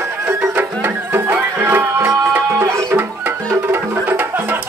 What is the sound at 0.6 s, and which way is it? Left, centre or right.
Music, right.